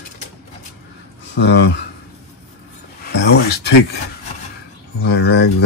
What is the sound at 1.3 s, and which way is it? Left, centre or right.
Speech, left.